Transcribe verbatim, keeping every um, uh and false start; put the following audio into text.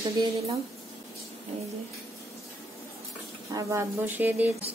দিয়ে দিলাম, এই যে, আর ভাত বসিয়ে দিয়ে।